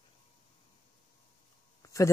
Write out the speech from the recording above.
For the